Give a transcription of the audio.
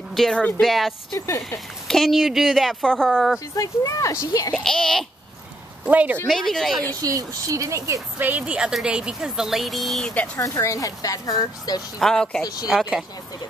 Did her best. Can you do that for her? She's like, no, she can't. Eh. Later, maybe later. She didn't get spayed the other day because the lady that turned her in had fed her, so she didn't get a chance to get